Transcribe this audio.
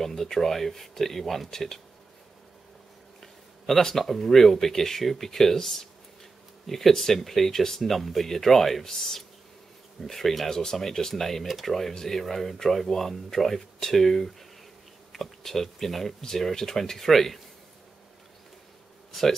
On the drive that you wanted. Now that's not a real big issue because you could simply just number your drives. In FreeNAS or something, just name it drive 0, drive 1, drive 2, up to, you know, 0 to 23. So it